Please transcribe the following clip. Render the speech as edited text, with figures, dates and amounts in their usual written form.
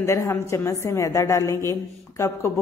अंदर हम चम्मच से मैदा डालेंगे। कप को।